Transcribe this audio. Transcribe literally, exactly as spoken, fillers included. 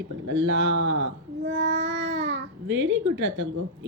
பண்ணுங்க. லா. Very good ரத்தங்கோ.